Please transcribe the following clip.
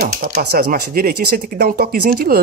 Pra passar as marchas direitinho, você tem que dar um toquezinho de